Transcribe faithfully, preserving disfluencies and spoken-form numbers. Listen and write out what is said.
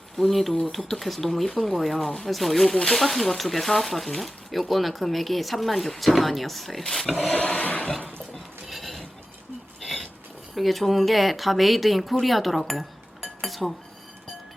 무늬도 독특해서 너무 이쁜 거예요. 그래서 요거 똑같은 거 두 개 사왔거든요. 요거는 금액이 삼만 육천 원이었어요. 이게 좋은 게 다 made in Korea더라고요. 그래서.